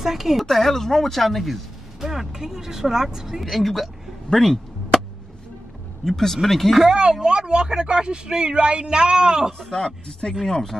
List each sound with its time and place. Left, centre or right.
0.0 s speech: centre
0.5 s speech: centre
3.4 s a sound: centre
6.0 s speech: centre
7.0 s speech: right
9.5 s speech: centre